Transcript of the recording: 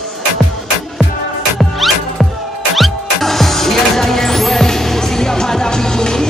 Yes, I am ready. Siap hadapi dunia.